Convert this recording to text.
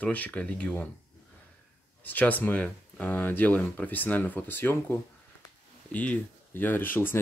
Тройщика «Легион». Сейчас мы делаем профессиональную фотосъемку, и я решил снять.